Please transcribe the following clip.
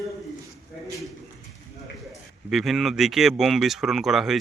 বিভিন্ন দিকে বোম বিস্ফোরণ করা হয়েছে।